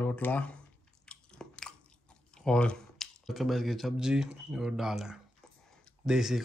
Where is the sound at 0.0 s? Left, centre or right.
Centre.